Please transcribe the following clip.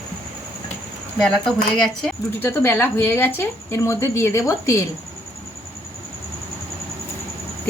বেলা তো হয়ে গেছে, রুটিটা তো বেলা হয়ে গেছে। এর মধ্যে দিয়ে দেব তেল।